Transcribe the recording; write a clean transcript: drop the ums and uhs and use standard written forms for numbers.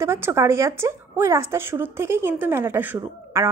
দেখতে পাচ্ছ গাড়ি যাচ্ছে, ওই রাস্তার শুরুর থেকেই কিন্তু মেলাটা শুরু। আর।